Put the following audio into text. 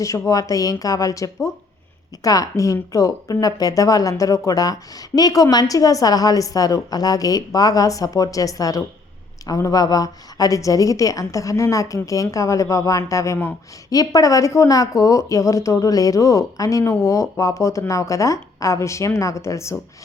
శుభవార్త ఏం కావాలి చెప్పు. ఇక నీ ఇంట్లో ఉన్న పెద్దవాళ్ళందరూ కూడా నీకు మంచిగా సలహాలు ఇస్తారు, అలాగే బాగా సపోర్ట్ చేస్తారు. అవును బాబా, అది జరిగితే అంతకన్నా నాకు ఇంకేం కావాలి బాబా అంటావేమో. ఇప్పటి వరకు నాకు ఎవరు తోడు లేరు అని నువ్వు వాపోతున్నావు కదా, ఆ విషయం నాకు తెలుసు.